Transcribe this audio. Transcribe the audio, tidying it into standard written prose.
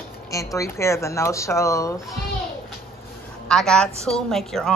And 3 pairs of no-shows. I got 2 make your own.